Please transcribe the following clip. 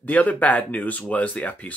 The other bad news was the FP.